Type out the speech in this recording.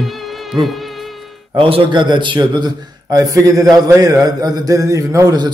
Look, I also got that shirt, but I figured it out later. I didn't even notice at